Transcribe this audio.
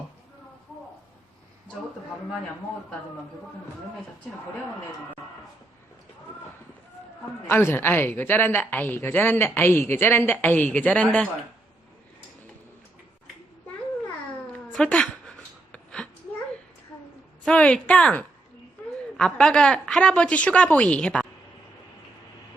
저것도 밥을 많이 안 먹었다지만 배고프면 양념에 잡채는 버려야겠네 지금. 아이고 잘한다. 아이고 잘한다. 아이고 잘한다. 아이고 잘한다. 아이고 잘한다. 설탕. 설탕. 아빠가 할아버지 슈가 보이 해봐.